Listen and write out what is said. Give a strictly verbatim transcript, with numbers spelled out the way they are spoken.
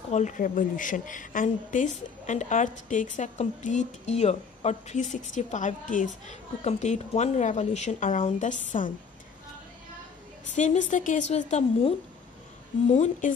Called revolution, and this and Earth takes a complete year or three hundred sixty-five days to complete one revolution around the sun. Same is the case with the moon. Moon is